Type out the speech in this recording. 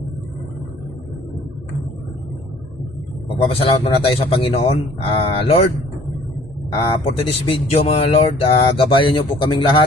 Magpapasalamat muna tayo sa Panginoon. Lord, for today's video mga Lord, gabayan niyo po kaming lahat.